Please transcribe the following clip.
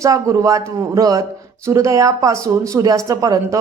गुरुवार व्रत सूर्योदयापासून सूर्यास्तापर्यंत.